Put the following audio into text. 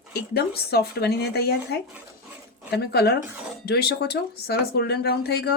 એકદમ સોફ્ટ બનીને તૈયાર થાય. તમે કલર જોઈ શકો છો, સરસ ગોલ્ડન બ્રાઉન થઈ ગયો.